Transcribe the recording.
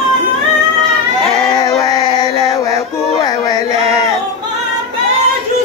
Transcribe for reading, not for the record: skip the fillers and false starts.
Ẹ̀wẹ̀lẹ̀wẹ̀ kú ẹ̀wẹ̀lẹ̀.